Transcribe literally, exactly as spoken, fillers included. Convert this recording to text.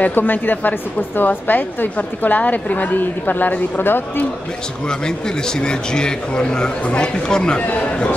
Commenti da fare su questo aspetto in particolare prima di, di parlare dei prodotti? Beh, sicuramente le sinergie con, con Oticon.